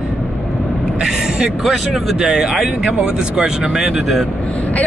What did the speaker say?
Question of the day. I didn't come up with this question, Amanda did. I